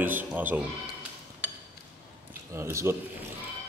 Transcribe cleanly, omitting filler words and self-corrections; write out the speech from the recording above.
Is also it's good.